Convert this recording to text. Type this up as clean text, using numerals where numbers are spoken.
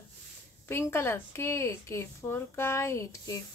Pink color K, K for kite, K.